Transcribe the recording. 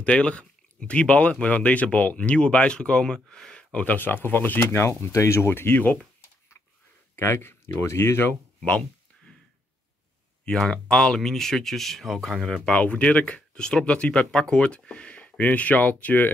Delig. Drie ballen, waarvan deze bal nieuw bij is gekomen. Oh, dat is afgevallen, zie ik nou. Want deze hoort hierop. Kijk, die hoort hier zo. Bam. Hier hangen alle mini-shirtjes. Ook hangen er een paar over Dirk. De strop dat hij bij het pak hoort. Weer een sjaaltje.